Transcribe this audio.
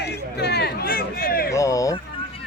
No.